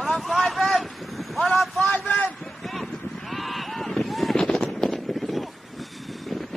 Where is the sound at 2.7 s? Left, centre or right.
Centre.